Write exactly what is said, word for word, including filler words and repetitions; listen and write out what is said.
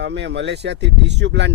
અમે મલેશિયાથી tissue plant.